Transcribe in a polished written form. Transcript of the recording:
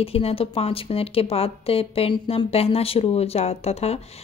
थी ना, तो 5 मिनट के बाद पेंट ना बहना शुरू हो जाता था।